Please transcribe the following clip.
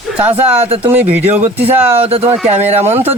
চাচা, তো তুমি ভিডিও করতে চাও, তো তোমার ক্যামেরাম্যান তো।